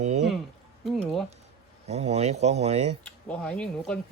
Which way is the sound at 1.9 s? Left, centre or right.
Right.